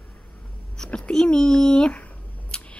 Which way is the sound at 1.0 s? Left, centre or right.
Centre.